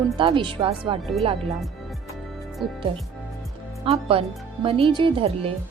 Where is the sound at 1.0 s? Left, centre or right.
Centre.